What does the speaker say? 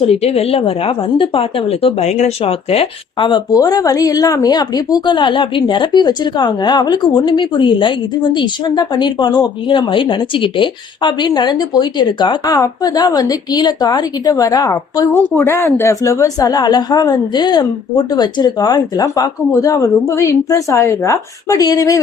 சொல்லிட்டு வெளில வரா. வந்து பார்த்தவளுக்கு பயங்கர ஷாக்கு. அவ போற வழி எல்லாமே அப்படியே பூக்களால அப்படியே நிரப்பி வச்சிருக்காங்க. அவளுக்கு ஒண்ணுமே புரியல. இது வந்து இஷான் தான் பண்ணிருப்பானோ அப்படிங்கிற மாதிரி நினைச்சுக்கிட்டே அப்படியே நடந்து போயிட்டு இருக்கா. அப்பதான் வந்து கீழே காரு கிட்ட வரா. அப்பவும் கூட அந்த பிளவர்ஸால அழகா வந்து போட்டு வச்சிருக்கான். இதெல்லாம் பார்க்கும்போது அவ ரொம்பவே இம்ப்ரெஸ் ஆயிடுறா. பட் எதுவுமே.